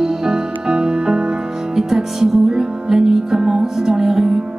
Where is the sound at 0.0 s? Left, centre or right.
Centre.